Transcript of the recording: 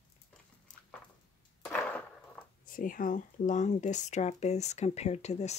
See how long this strap is compared to this